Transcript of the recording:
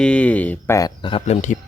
8นะครับเล่มที่